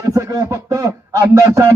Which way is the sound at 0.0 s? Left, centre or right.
Right.